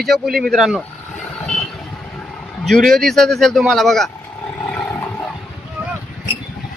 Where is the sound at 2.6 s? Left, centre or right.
Centre.